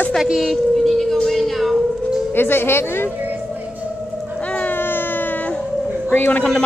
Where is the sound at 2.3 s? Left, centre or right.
Left.